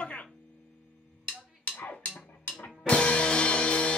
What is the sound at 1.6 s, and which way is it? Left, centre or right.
Music, left.